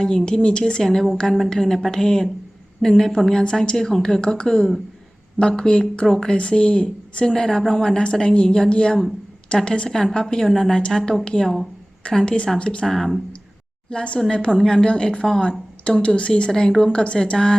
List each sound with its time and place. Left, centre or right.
0.0 s a woman's voice: centre
12.8 s speech: centre
13.9 s a woman's voice: left
16.5 s a woman's voice: centre